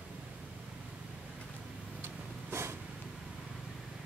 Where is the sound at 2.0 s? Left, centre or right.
Right.